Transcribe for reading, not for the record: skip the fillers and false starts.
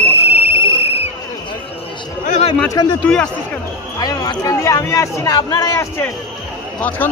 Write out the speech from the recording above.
আরে ভাই, মাঝখান দিয়ে তুই আসছিস কেন? আরে মাঝখান দিয়ে আমি আসছি না, আপনারাই আসছেন। মাঝখান।